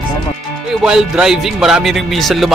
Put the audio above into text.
While driving, marami rin minsan.